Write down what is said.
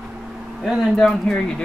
And then down here you do